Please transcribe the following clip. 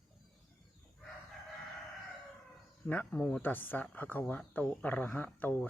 Namo tassa bhagavato arahato